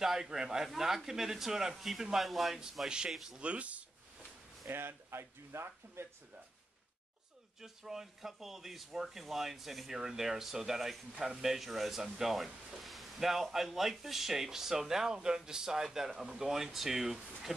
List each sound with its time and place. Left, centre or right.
0.0 s a man's voice: centre
3.3 s speech: right
4.7 s speech: right
7.6 s speech: centre
9.9 s speech: centre